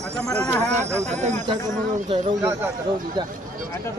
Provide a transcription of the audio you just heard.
आता विचार करून राहू दे, राहू दे, जा.